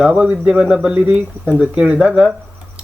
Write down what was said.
ಯಾವ ವಿದ್ಯೆಗಳನ್ನು ಬಲ್ಲಿರಿ ಎಂದು ಕೇಳಿದಾಗ.